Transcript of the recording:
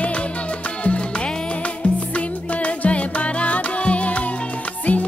දුක නෑ සිම්පල් ජය පරාදේ.